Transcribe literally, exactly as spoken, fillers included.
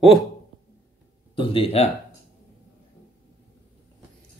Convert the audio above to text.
Ô, tuần đi ha.